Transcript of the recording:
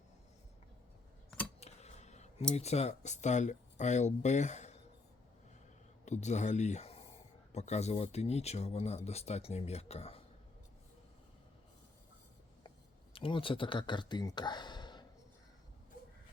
Ну і ця сталь АЛБ, тут взагалі показувати нічого, вона достатньо м'яка. Ну, це така картинка.